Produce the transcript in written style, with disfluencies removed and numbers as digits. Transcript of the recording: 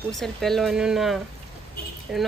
Puse el pelo en una